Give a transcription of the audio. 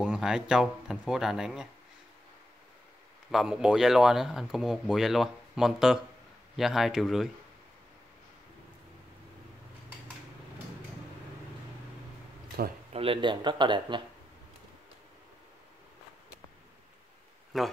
Quận Hải Châu, thành phố Đà Nẵng nha. Và một bộ dây loa nữa, anh có mua một bộ dây loa Monster giá 2,5 triệu. Rồi, nó lên đèn rất là đẹp nha. Rồi.